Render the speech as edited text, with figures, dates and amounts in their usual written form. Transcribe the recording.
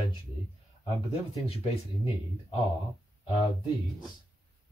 Eventually. But the other things you basically need are these.